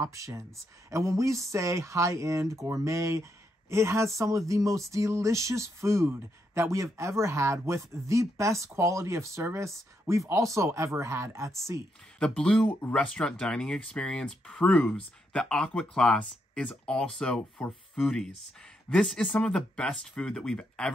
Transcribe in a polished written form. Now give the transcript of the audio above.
Options. And when we say high-end gourmet, it has some of the most delicious food that we have ever had with the best quality of service we've also ever had at sea. The Blu restaurant dining experience proves that AquaClass is also for foodies. This is some of the best food that we've ever